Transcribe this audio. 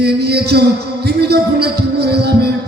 নিয়েছো, তুমি যখন একটি মরে যাবে।